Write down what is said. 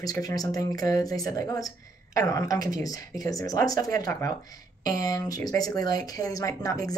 Prescription or something, because they said like, oh, it's, I don't know, I'm confused because there was a lot of stuff we had to talk about. And she was basically like, hey, these might not be